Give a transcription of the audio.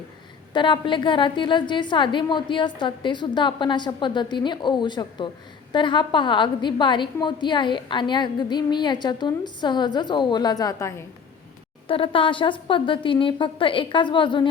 तर आपले घरातीलच जे साधे मोती असतात ते सुद्धा आपण अशा पद्धतीने ओवू शकतो. तर हा पहा, अगदी बारीक मोती आहे आणि अगदी मी याच्यातून सहजच ओवला जात आहे. तर आता अशाच पद्धतीने फक्त एकाच बाजूने.